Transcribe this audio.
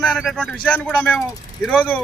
అనేటటువంటి విషయాన్ని కూడా మేము ఈరోజు.